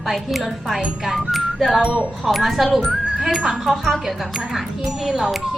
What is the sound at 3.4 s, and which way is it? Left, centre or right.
Speech, centre.